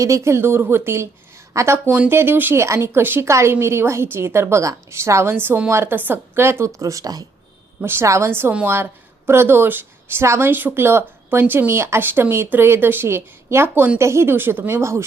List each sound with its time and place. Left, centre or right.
0.0 s speech: right
7.8 s a woman's voice: right